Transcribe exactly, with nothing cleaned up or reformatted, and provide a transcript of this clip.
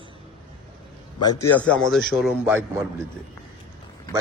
বাইকটি আছে আমাদের শোরুম বাইক মার্বলিতে।